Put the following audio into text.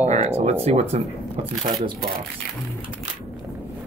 Alright, so let's see what's inside this box.